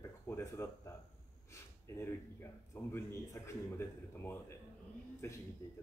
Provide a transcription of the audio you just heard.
ここで育ったエネルギーが存分に作品にも出てると思うので、ぜひ見ていただ